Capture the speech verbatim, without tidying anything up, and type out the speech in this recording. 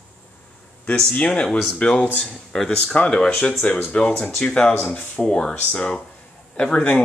This unit was built, or this condo I should say, was built in two thousand four, so everything